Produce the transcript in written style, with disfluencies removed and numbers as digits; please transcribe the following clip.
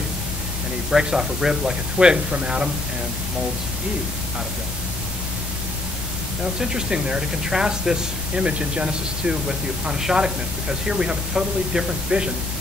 And he breaks off a rib like a twig from Adam and molds Eve out of that. Now it's interesting there to contrast this image in Genesis 2 with the Upanishadic myth, because here we have a totally different vision